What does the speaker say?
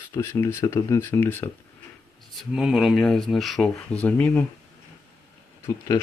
171 70. За цим номером я і знайшов заміну. Тут теж.